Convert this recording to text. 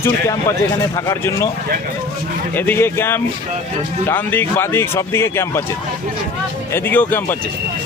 প্রচুর ক্যাম্প আছে এখানে থাকার জন্য। এদিকে ক্যাম্প, ডান দিক বাদিক সব দিকে ক্যাম্প আছে, এদিকেও ক্যাম্প আছে।